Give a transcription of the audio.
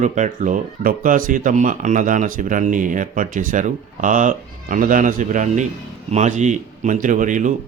పేటలో డొక్కా సీతమ్మ అన్నదాన శిబిరాన్ని ఏర్పాటు చేశారు. ఆ అన్నదాన శిబిరాన్ని మాజీ మంత్రివర్యులు